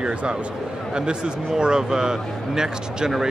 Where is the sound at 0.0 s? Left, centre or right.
Right.